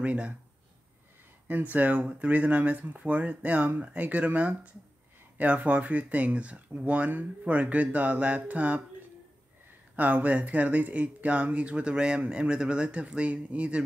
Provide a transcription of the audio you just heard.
Arena. And so the reason I'm asking for a good amount are for a few things. One, for a good laptop with got at least 8 gigs worth of RAM and with a relatively easy.